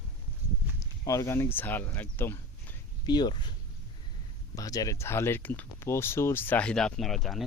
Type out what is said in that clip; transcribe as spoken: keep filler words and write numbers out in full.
Organic ঝাল, একদম pure. বাজারে ঝালের কিন্তু প্রচুর চাহিদা, আপনারা জানেন।